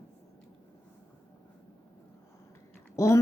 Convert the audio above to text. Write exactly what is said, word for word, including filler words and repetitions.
on.